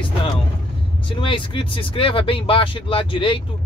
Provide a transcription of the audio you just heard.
Estão? Se não é inscrito, se inscreva bem embaixo aí do lado direito.